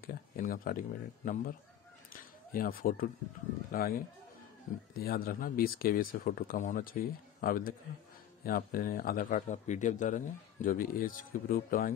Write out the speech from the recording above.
Income certificate number, यहाँ photo लगाएंगे। याद रखना 20 KB से फ़ोटो कम होना चाहिए आवेदक का। यहाँ पे आधार कार्ड का PDF डालेंगे, जो भी एज की प्रूफ लगाएंगे।